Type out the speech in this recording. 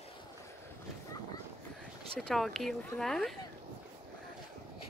There's a doggy over there.